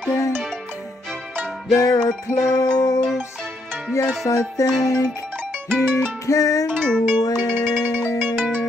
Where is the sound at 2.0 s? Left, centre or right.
Left.